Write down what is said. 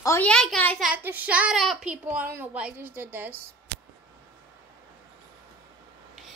Oh yeah, guys, I have to shout out people. I don't know why I just did this.